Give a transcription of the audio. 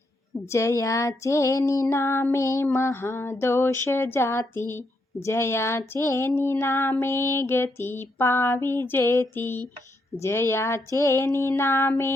जयाचे नामे महादोष जाती, जयाचे नामे गती पाविजेती, जयाचे नामे.